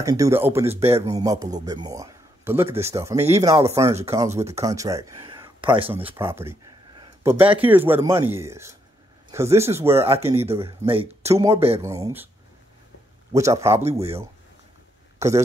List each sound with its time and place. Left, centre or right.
0.0 s a man's voice: centre
6.0 s a man's voice: centre
10.4 s a man's voice: right
11.5 s speech: right
11.8 s a man's voice: centre
13.3 s a man's voice: centre
13.8 s speech: right
15.1 s speech: centre